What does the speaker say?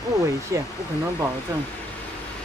不危险，不可能保证。